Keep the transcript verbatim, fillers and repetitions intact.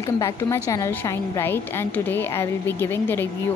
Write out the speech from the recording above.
Welcome back to my channel Shine Bright, and today I will be giving the review.